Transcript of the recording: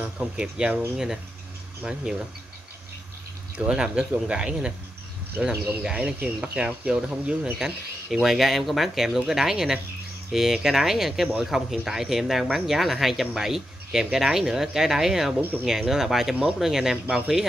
Không kịp giao luôn nha nè, bán nhiều lắm. Cửa làm rất rộng rãi nha nè, cửa làm rộng rãi nên khi mình bắt ra bắt vô nó không dướng lên cánh. Thì ngoài ra em có bán kèm luôn cái đáy nha nè. Thì cái đáy, cái bội không hiện tại thì em đang bán giá là 270, kèm cái đáy nữa, cái đáy 40.000 nữa là 301 đó nha anh em, bao phí.